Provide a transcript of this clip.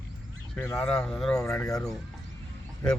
శ్రీ నారా చంద్రబాబు నాయుడు గారు రేపు.